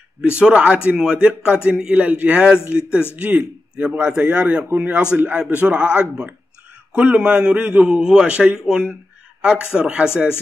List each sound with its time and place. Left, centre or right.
0.4 s a man's voice: centre